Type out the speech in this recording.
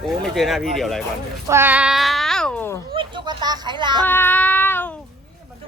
โอ้ไม่เจอหน้าพี่เดี่ยวหลายวัน ว้าว ตุ๊กตาไขลาน ว้าว